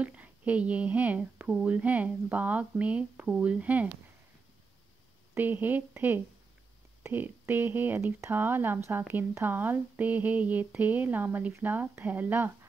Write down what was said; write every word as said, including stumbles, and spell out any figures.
हे ये हैं, फूल हैं, बाग में फूल हैं। ते हे थे, थे ते हे अलिफ था, लाम साकिन थाल, ते हे ये थे, लाम अलिफ ला थैला।